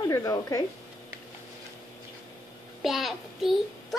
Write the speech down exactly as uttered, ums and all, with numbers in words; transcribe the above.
Louder though, okay? Betsy.